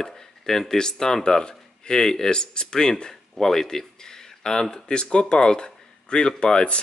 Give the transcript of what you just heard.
Than this standard Hayes Sprint quality. And this cobalt drill bites.